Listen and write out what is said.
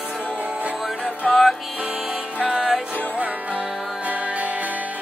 Sort of foggy 'cause you're mine.